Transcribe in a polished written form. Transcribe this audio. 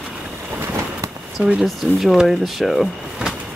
So we just enjoy the show.